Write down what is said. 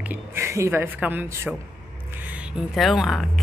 Aqui. E vai ficar muito show. Então,